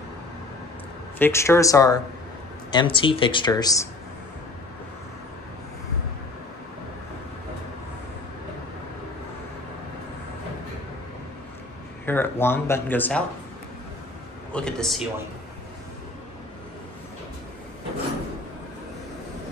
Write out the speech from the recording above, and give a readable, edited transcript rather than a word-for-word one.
Fixtures are MT fixtures. Here at 1, button goes out. Look at the ceiling.